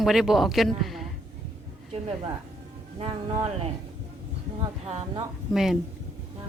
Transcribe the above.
บ่ได้บอกจน นางว่าจนแบบว่านางนอนแหละเฮาถามเนาะ แม่น นาง